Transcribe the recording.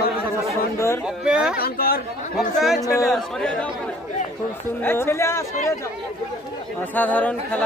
খুব সুন্দর, খুব সুন্দর, খুব সুন্দর, অসাধারণ খেলা।